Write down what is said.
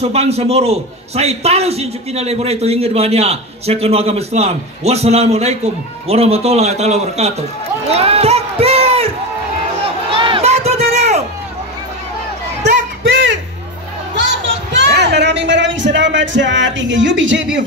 Su Bangsamoro, sa italus nin su kinaliberate u inged ba nia sia kanu agama Islam. Wassalamu alaikum warahmatullahi taala wabarakatuh. Takbir! Matu tanu! Takbir! Allahu Akbar! Yan, maraming maraming salamat sa ating UBJP.